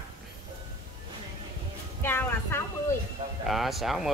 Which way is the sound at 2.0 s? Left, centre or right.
Centre.